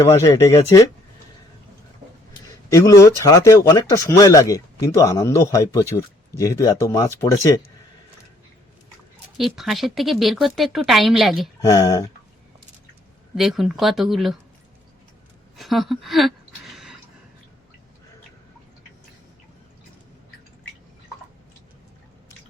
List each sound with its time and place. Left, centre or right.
0.0 s speech: centre
2.6 s speech: centre
9.4 s speech: centre
11.6 s speech: centre
13.3 s speech: centre
15.5 s a sound: centre